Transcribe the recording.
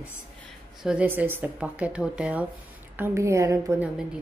So this is the Pocket Hotel. Ang binayaran po namin dito.